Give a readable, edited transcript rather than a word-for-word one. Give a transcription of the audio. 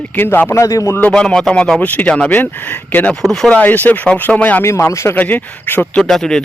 কিন্তু আপনাদের মূল্যবান মতামত অবশ্যই জানাবেন, কেন ফুরফুরা আইএসএফ সবসময় আমি মানুষের কাছে সত্যটা তুলে।